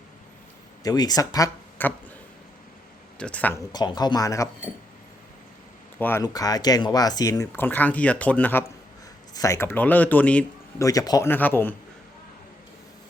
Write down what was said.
เดี๋ยวอีกสักพักครับ จะสั่งของเข้ามานะครับ ว่าลูกค้าแจ้งมาว่าซีลค่อนข้างที่จะทนนะครับ ใส่กับ roller ตัวนี้โดยเฉพาะนะครับผม